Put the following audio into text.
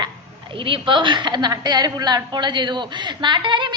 ഇനിയിപ്പോൾ നാട്ടുകാർ full unfollow ചെയ്തു പോകും. നാട്ടുകാരെ.